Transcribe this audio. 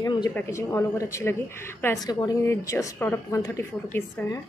मुझे packaging all over अच्छी लगी। प्राइस के अकॉर्डिंग ये just product 134 rupees का है।